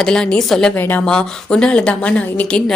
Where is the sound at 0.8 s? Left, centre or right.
Left.